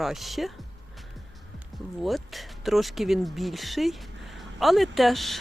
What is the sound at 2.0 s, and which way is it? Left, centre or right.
Speech, centre.